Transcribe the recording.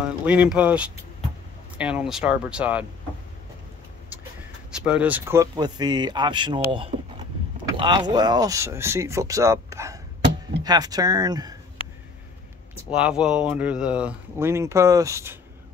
Leaning post and on the starboard side. This boat is equipped with the optional Livewell, so seat flips up, half turn, live well under the leaning post.